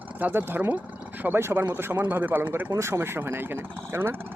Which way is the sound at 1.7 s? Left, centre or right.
Right.